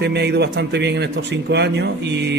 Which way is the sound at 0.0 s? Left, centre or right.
Right.